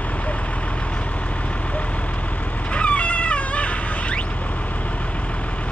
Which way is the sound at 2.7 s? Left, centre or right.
Left.